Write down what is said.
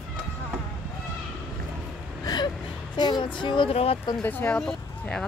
제가 지우고 들어갔던데 제아가